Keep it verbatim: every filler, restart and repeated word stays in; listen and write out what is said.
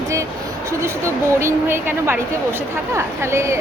যে শুধু শুধু বোরিং হয়ে কেন বাড়িতে বসে থাকা, তাহলে।